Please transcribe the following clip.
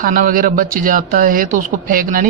खाना वगैरह बच जाता है तो उसको फेंकना नहीं।